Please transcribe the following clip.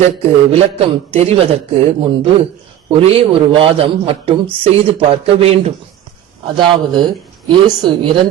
இதற்கு விளக்கம் தெரிவதற்கு முன்பு ஒரே ஒரு வாதம் மட்டும் செய்து பார்க்க வேண்டும். அதாவது இயேசு இறந்த